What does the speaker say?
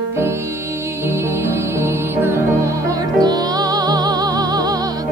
Be the Lord God.